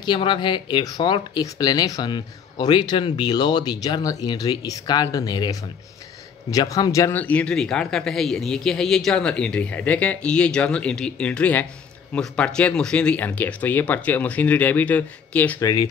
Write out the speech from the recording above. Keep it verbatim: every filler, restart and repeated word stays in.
क्या मुराद है? A short explanation written below the journal entry is called narration. जब हम journal entry record करते हैं, यानी ये क्या है? ये जर्नल एंट्री है। देखें, ये journal entry entry है, purchase machinery and cash, तो ये purchase machinery debit, cash credit।